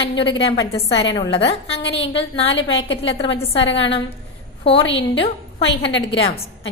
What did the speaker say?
500 gram പഞ്ചസാരയാണ് ഉള്ളത്. അങ്ങനെയെങ്കിൽ 4 പാക്കറ്റിൽ എത്ര പഞ്ചസാര കാണും? 4 into 500 grams.